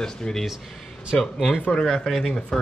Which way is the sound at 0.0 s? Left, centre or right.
Centre.